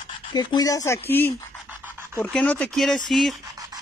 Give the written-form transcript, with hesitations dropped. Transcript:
¿Qué cuidas aquí? ¿Por qué no te quieres ir?